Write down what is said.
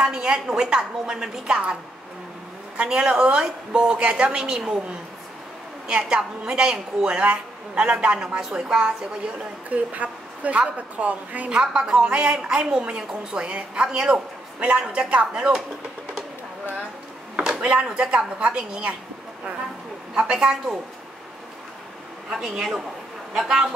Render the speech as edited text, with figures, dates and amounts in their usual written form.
ำอย่างเงี้ยหนูไปตัดมุมมันพิการ คราวนี้เราเอ้ยโบแกจะไม่มีมุม เนี่ยจับมุมให้ได้อย่างครูเห็นไหมแล้วเราดันออกมาสวยกว่าสวยกว่าเยอะเลย คือพับเพื่อช่วยประคองให้ พับประคองให้มุมมันยังคงสวยไงพับอย่างเงี้ยลูกเวลาหนูจะกลับนะลูก เวลาหนูจะกลับหนูพับอย่างนี้ไง พับไปข้างถูก พับอย่างเงี้ยลูกแล้วก็เอา